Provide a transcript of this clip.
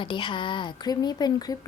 วัสดีค่ะ คลิปนี้เป็นคลิป